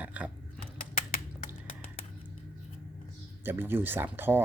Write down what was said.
ครับ จะมีอยู่ 3 ท่อ